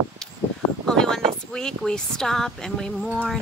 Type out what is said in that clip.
Holy One, this week we stop and we mourn.